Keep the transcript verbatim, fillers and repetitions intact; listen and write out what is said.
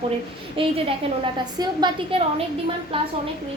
এই যে দেখেন ওনাটা, সিল্ক বাটিকের অনেক ডিমান্ড প্লাস অনেক।